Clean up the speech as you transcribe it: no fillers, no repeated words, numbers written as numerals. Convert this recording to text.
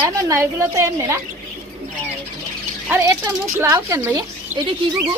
এমন না, এগুলো তো এমনি না। আর একটা মুখ লাল কেন ভাইয়া? এটা কি গুগু?